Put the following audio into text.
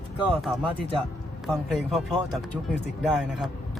ก็สามารถที่จะฟังเพลงเพราะๆจาก JOOX Music ได้นะครับ